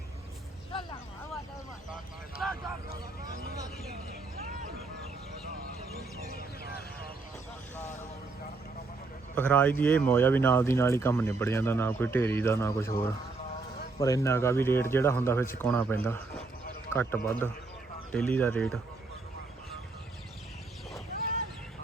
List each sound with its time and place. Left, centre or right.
2.4 s a sound: centre
6.2 s music: left
9.3 s speech: centre
14.0 s speech: centre